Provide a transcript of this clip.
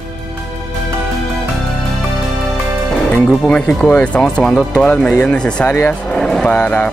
En Grupo México estamos tomando todas las medidas necesarias para